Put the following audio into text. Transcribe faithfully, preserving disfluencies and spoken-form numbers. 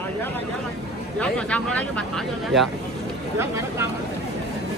Rồi xong nó lấy cái bạch bỏ vô nha. Dạ.